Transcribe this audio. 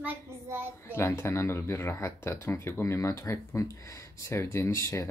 Güzeldi. Len tenalul birra hatta tunfiku mimma tuhibbun. Sevdiğiniz şeyler.